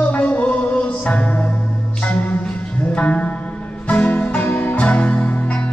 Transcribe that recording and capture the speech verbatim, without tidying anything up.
を探してる。